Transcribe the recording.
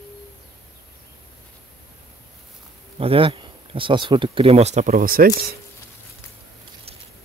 Mas é essas frutas que eu queria mostrar para vocês.